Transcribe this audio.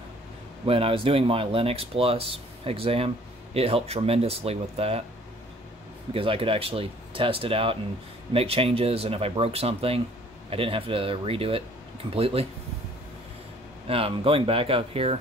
When I was doing my Linux Plus exam, it helped tremendously with that because I could actually test it out and make changes, and if I broke something, I didn't have to redo it completely. Going back up here,